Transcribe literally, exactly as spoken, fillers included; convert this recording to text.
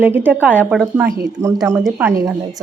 की त्या काळ्या पडत नाहीत, म्हणून त्यामध्ये पाणी घालायचं.